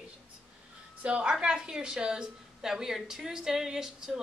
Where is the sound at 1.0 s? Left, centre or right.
Centre.